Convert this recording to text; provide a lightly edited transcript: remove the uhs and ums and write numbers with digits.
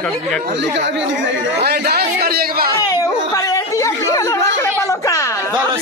अरे डांस करिए के बाद। ऊपर एटीएम लिखल रख ले बालो का।